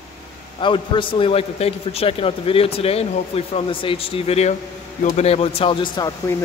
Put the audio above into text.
I would personally like to thank you for checking out the video today, and hopefully from this HD video, you'll have been able to tell just how clean